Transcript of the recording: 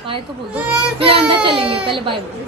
Bye तो बोल दो, फिर अंदर चलेंगे, पहले बाय।